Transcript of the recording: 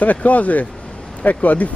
Tre cose, ecco, a